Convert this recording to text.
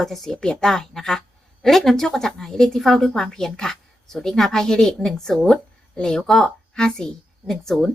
เราจะเสียเปรียบได้นะคะ เลขนำโชคมาจากไหนเลขที่เฝ้าด้วยความเพียรค่ะ ส่วนเลขหน้าไพ่ให้เลข10แล้วก็54 10